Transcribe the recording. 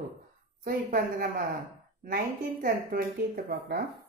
So இப்போ அந்த நம்ம 19th and 20th பார்க்கலாம்.